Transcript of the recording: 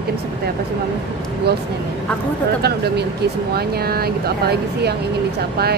Mungkin seperti apa sih Mami goalsnya nih? Aku tetap kan udah miliki semuanya gitu, apalagi sih yang ingin dicapai?